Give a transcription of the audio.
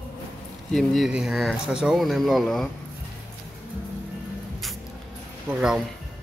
Chim gì thì hà sa số anh em lo lựa. Con rồng.